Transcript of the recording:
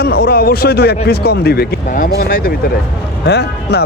ওরা অবশ্যই 2-1 পিস কম দিবে। ভাঙা নাই তো ভিতরে? হ্যাঁ না।